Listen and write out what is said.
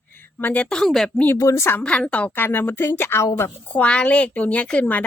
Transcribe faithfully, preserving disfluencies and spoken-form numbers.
มันจะต้องแบบมีบุญสัมพันธ์ต่อกันนะมันถึงจะเอาแบบคว้าเลขตัวเนี้ยขึ้นมา